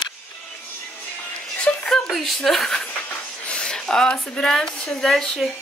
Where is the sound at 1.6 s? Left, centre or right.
Centre.